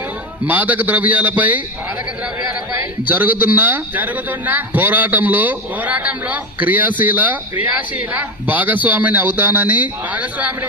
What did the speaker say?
మాదక ద్రవ్యాలపై జరుగుతున్న పోరాటంలో క్రియాశీల భాగస్వామిని అవుతానని.